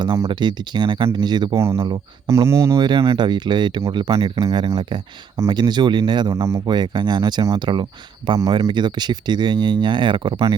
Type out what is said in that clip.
നമ്മുടെ രീതിക്ക് ഇങ്ങനെ കണ്ടിന്യൂ ചെയ്ത് പോകണമെന്നുള്ളൂ. നമ്മൾ മൂന്ന് പേരാണ് കേട്ടോ വീട്ടിൽ ഏറ്റവും കൂടുതൽ പണിയെടുക്കണം കാര്യങ്ങളൊക്കെ. അമ്മയ്ക്ക് ഇന്ന് ജോലിയുണ്ട്, അതുകൊണ്ട് അമ്മ പോയേക്കാം. ഞാനും അച്ഛനും മാത്രമേ ഉള്ളൂ. അപ്പോൾ അമ്മ വരുമ്പോഴേക്ക് ഇതൊക്കെ ഷിഫ്റ്റ് ചെയ്ത് കഴിഞ്ഞ് കഴിഞ്ഞാൽ ഏറെക്കുറെ പണി.